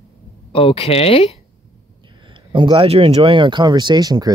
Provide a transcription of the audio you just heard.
Okay. I'm glad you're enjoying our conversation, Chris.